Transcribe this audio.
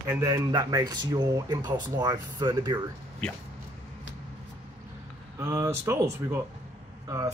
And then that makes your Impulse live for Nibiru. Yeah. Spells. We've got